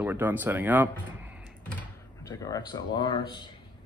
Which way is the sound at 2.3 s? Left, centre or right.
Centre.